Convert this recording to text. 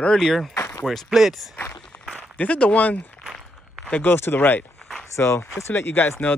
Earlier, where it splits, this is the one that goes to the right. So just to let you guys know.